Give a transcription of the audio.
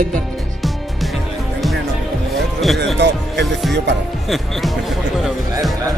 Ender 3. El neno, que como lo otro accidentó, él decidió parar. Claro.